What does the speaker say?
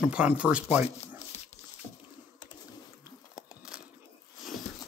Upon first bite.